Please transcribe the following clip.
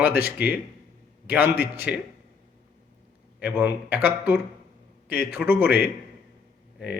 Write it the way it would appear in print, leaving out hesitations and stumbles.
বাংলাদেশকে জ্ঞান দিচ্ছে এবং ৭১কে ছোট করে।